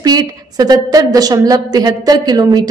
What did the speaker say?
Speed 77.73 kilometre.